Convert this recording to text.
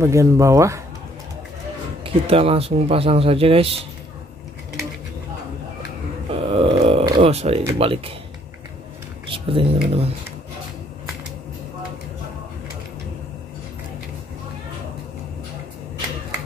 Bagian bawah kita langsung pasang saja guys. Oh sorry, kebalik. Seperti ini teman-teman.